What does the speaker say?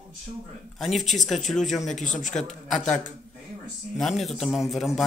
A nie wciskać ludziom jakiś na przykład atak na mnie, to mam wyrąbane.